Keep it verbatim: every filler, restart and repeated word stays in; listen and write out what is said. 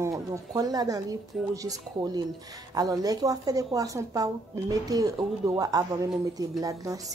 Yon kòl ladan li pou jis kole l. Alò, lè ke w ap fè dekorasyon pa ou, mete rido a avan menm ou mete blad lan.